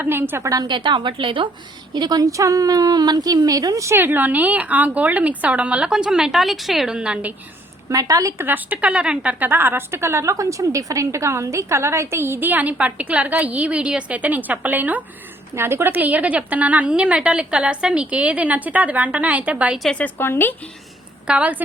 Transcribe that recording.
నేను చెప్పడానికి అయితే అవ్వట్లేదు. ఇది కొంచెం మనకి మెరూన్ షేడ్లోనే ఆ గోల్డ్ మిక్స్ అవడం వల్ల కొంచెం మెటాలిక్ షేడ్ ఉందండి. Metallic rust colour అంటారు కదా, ఆ రస్ట్ కలర్లో కొంచెం డిఫరెంట్గా ఉంది కలర్ అయితే. ఇది అని పర్టికులర్గా ఈ వీడియోస్కి అయితే నేను చెప్పలేను, అది కూడా క్లియర్గా చెప్తున్నాను. అన్ని మెటాలిక్ కలర్సే. మీకు ఏది నచ్చితే అది వెంటనే అయితే బై చేసేసుకోండి. కావాల్సిన.